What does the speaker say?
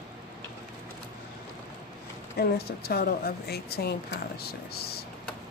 And it's a total of 18 polishes.